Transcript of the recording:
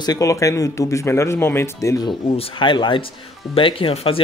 Você colocar aí no YouTube os melhores momentos deles, os highlights, o Beckham fazia